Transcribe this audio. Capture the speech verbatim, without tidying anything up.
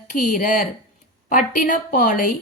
Nakkeerar. Pattinappalai.